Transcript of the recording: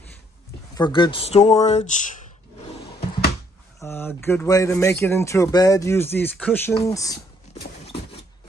For good storage. Good way to make it into a bed. Use these cushions.